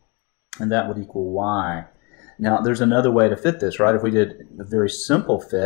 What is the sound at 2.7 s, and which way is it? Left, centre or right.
Speech, left.